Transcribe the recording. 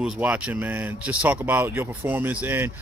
Was watching, man. Just talk about your performance and